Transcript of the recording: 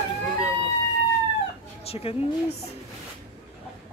Chickens.